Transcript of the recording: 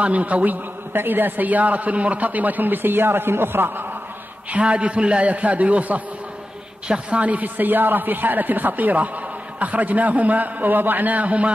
قوي، فإذا سيارة مرتطمة بسيارة أخرى، حادث لا يكاد يوصف، شخصان في السيارة في حالة خطيرة، أخرجناهما ووضعناهما.